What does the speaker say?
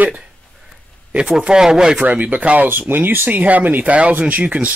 If we're far away from you, because when you see how many thousands you can